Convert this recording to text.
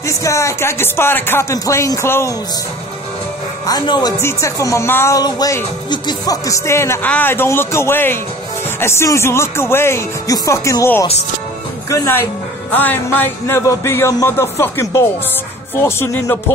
This guy, I can spot a cop in plain clothes. I know a detect from a mile away. You can fucking stare in the eye, don't look away. As soon as you look away, you fucking lost. Good night. I might never be a motherfucking boss. Fortune in the